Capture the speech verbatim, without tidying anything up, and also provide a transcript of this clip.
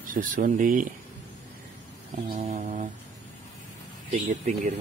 Susun di eh, pinggir-pinggirnya.